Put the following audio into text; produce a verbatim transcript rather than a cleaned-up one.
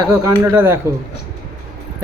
দেখো কাণ্ডটা দেখো।